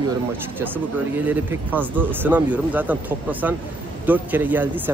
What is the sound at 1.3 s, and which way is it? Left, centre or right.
Speech, centre.